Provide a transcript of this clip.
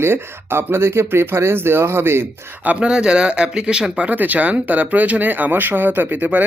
আপনাদেরকে প্রেফারেন্স দেওয়া হবে। আপনারা যারা অ্যাপ্লিকেশান পাঠাতে চান, তারা প্রয়োজনে আমার সহায়তা পেতে পারেন।